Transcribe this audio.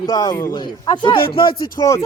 Ставили. А У 19 років.